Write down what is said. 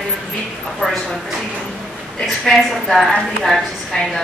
Bit a person kasi yung expense of the anti-rabies is kind of